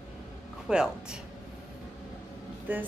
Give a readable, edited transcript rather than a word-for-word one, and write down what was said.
quilt. This